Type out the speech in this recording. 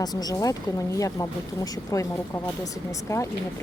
Разом з жилеткою, ну ніяк, мабуть, тому що пройма рукава досить низька і не.